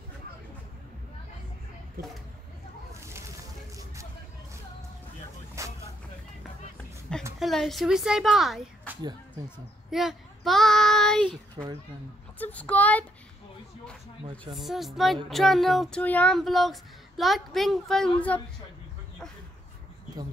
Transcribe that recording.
Hello, should we say bye? Yeah, I think so. Yeah, bye. Subscribe and subscribe my channel. My channel to Yan Vlogs. Like, bing thumbs up. Thumbs.